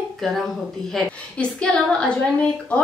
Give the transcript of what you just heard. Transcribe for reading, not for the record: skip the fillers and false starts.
गर्म होती है। इसके अलावा अजवाइन में एक और